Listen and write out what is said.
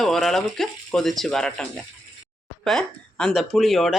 ஓரளவுக்கு கொதித்து வரட்டுங்க. இப்போ அந்த புளியோட.